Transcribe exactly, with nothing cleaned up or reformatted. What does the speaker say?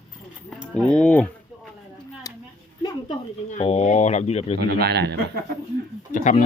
โอ้ โอ้รับดูแบบ น้ำลายไหลเลย จะคำ